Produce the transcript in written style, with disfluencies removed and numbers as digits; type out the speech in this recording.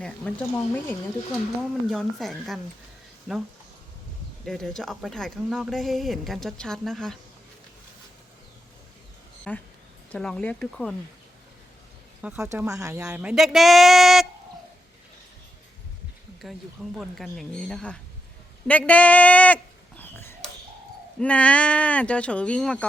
เนี่ยมันจะมองไม่เห็นกันทุกคนเพราะว่ามันย้อนแสงกัน เนาะ เดี๋ยวจะออกไปถ่ายข้างนอกได้ให้เห็นกันชัดๆนะคะ นะจะลองเรียกทุกคน ว่าเขาจะมาหายายไหมเด็กๆมันก็อยู่ข้างบนกันอย่างนี้นะคะ เด็กๆนะโจโฉวิ่งมาก่อน